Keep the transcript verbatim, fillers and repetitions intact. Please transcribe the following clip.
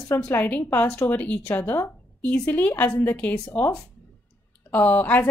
From sliding past over each other easily, as in the case of uh, as.